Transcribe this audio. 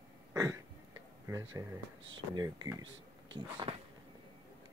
Snow goose, geese.